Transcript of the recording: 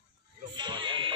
ลงก่อนแล้ว